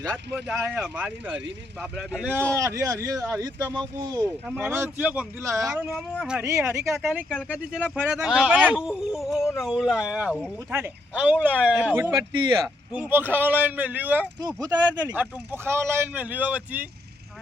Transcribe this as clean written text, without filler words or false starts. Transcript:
ગુજરાતમાં જાય અમારી ને હરીની ને બાબરા બેની તો. અલે હરી હરી હરી તમાકુ મને ચે કોમથી લાયા? મારું નામ હરી, હરી કાકાની કલકત્તી ચેલા ફર્યા તને ખબર હે? આ હું નવું લાયા આવું. તું ઊભું થા લે. આવું લાયા. ફૂટપટ્ટી હે. ટૂંપો ખાવા લાઈન મેલ્યું હે? તું ઊભું થા યાર જલ્દી. આ ટૂંપો ખાવા લાઈન મેલ્યું હે વચ્ચે.